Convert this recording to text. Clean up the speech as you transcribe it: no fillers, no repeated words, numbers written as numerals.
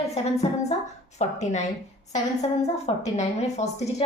7 7 যা 49, 7 7 যা 49, মানে ফার্স্ট ডিজিটের।